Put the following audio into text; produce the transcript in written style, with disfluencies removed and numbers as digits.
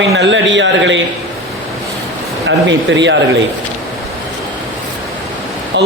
நல்லடியார்களே, அருமை பெரியார்களே,